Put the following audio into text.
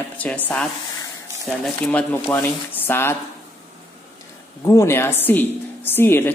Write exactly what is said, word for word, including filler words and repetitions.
છે સાત, અંદર કિંમત મૂકવાની સાત ગુણ્યા સી, સી એટલે.